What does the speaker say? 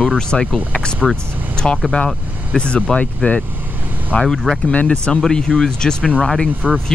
Motorcycle experts talk about. This is a bike that I would recommend to somebody who has just been riding for a few